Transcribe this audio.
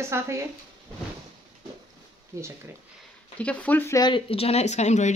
साथ है ये चेक करें, ठीक है। फुल फ्लेयर जो है ना इसका एम्ब्रॉयडरी।